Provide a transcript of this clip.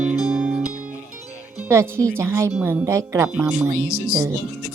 เพื่อที่จะให้เมืองได้กลับมาเหมือนเดิม